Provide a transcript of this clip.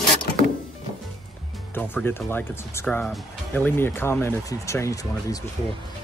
Don't forget to like and subscribe, and leave me a comment if you've changed one of these before.